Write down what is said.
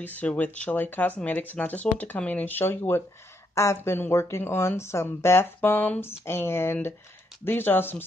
Here with Chellee Cosmetics, and I just want to come in and show you what I've been working on, some bath bombs, and these are some